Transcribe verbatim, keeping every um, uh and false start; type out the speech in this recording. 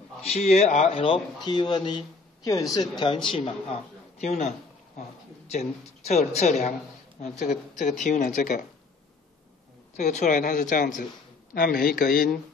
C A R L T U N E，tune 是调音器嘛，啊，tuner 啊，检测测量，啊，这个这个 tuner 这个，这个出来它是这样子，那每一个音。